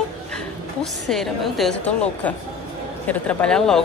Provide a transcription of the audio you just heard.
Pulseira, meu Deus, eu tô louca. Quero trabalhar logo.